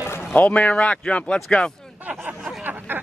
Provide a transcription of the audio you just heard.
Old man rock jump, let's go.